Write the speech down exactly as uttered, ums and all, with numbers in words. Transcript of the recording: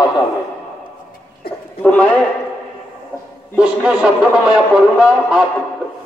भाषा में। तो मैं इसके शब्दों को मैं पढ़ूंगा, आप।